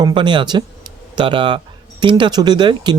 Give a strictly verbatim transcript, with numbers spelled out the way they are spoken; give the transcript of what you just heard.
Company আছে তারা তিনটা ছুটি দেয়।